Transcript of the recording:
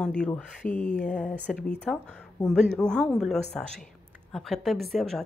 نديروه في سربيته ونبلعوها ونبلعو ال sachet. Après طيب الزاوجه.